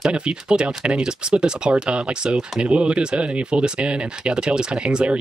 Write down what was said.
Dynafeet, pull it down, and then you just split this apart like so, and then whoa, look at his head, and you pull this in, and yeah, the tail just kind of hangs there.